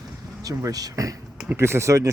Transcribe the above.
Чим вище. Після сьогоднішнього.